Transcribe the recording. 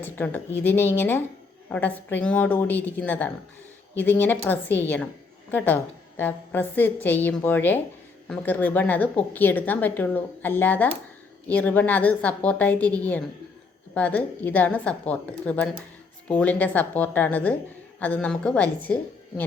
വെച്ചിട്ടുണ്ട്. ഇതിനെ ഇങ്ങനെ അവിടെ സ്പ്രിങ്ങോട് കൂടി ഇരിക്കുന്നതാണ്. ഇതിങ്ങനെ പ്രസ് ചെയ്യണം കേട്ടോ. പ്രസ് ചെയ്യുമ്പോഴേ നമുക്ക് റിബൺ അത് പൊക്കിയെടുക്കാൻ പറ്റുള്ളൂ. അല്ലാതെ ഈ റിബൺ അത് സപ്പോർട്ടായിട്ടിരിക്കുകയാണ്. അപ്പോൾ ഇതാണ് സപ്പോർട്ട്. റിബൺ സ്പൂളിന്റെ സപ്പോർട്ടാണിത്. അത് നമുക്ക് വലിച്ച് ഇങ്ങനെ.